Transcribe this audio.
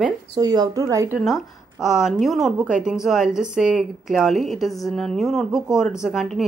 So you have to write in a new notebook, I think so. I'll just say it clearly. It is in a new notebook or it's a continuation.